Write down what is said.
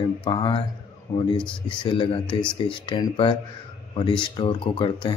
हैं बाहर और इसे लगाते हैं इसके स्टैंड पर और इस डोर को करते हैं।